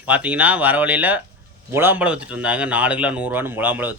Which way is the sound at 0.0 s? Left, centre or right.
Centre.